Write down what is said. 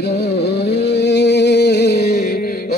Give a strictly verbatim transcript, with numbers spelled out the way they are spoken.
रोए।